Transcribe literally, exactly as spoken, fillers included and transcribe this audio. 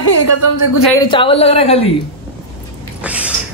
कसम से कुछ है नहीं, चावल लग रहा है खाली।